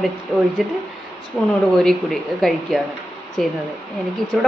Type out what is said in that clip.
ഒഴിച്ചിട്ട് സ്പൂണോട് കോരി കഴിക്കുകയാണ് ചെയ്യുന്നത്. എനിക്ക് ഇച്ചിരൂടെ.